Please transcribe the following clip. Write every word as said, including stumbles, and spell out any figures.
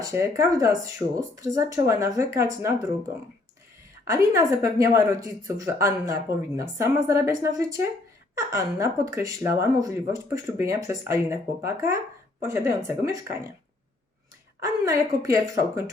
Czasie każda z sióstr zaczęła narzekać na drugą. Alina zapewniała rodziców, że Anna powinna sama zarabiać na życie, a Anna podkreślała możliwość poślubienia przez Alinę chłopaka posiadającego mieszkanie. Anna jako pierwsza ukończyła.